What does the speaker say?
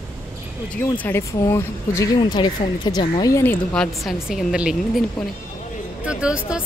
पुज्जी गे हून साढ़े फोन, पुज्जी गे हून साढ़े फोन इत्थै जमा होई जाने, एह्दे बाद असेंगी अंदर लेई निं देने पौने। तो दोस्तों।